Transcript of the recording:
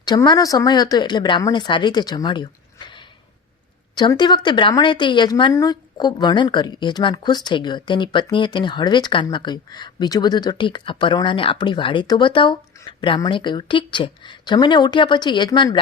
જમવાનો સમય હતો એટલે બ્રાહ્મણે સારી રીતે જમાડ્યો. જમતી વખતે બ્રાહ્મણે તે યજમાનનું ખૂબ વર્ણન કર્યું. યજમાન ખુશ થઈ ગયો. તેની પત્નીએ તેને હળવે જ કાનમાં કહ્યું, બીજું બધું તો ઠીક, આ પરોણાને આપણી વાડી તો બતાવો. બ્રાહ્મણે કહ્યું, ઠીક છે. જમીને ઉઠ્યા પછી યજમાન